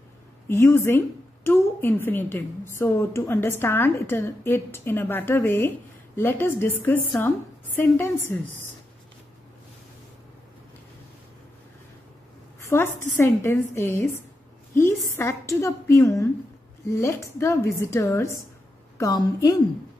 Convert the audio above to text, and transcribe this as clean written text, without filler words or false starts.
Using to infinitive. So to understand it in a better way, let us discuss some sentences. First sentence is, he said to the peon, let the visitors come in.